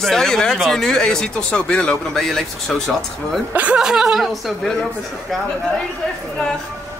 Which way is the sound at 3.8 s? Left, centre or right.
Centre.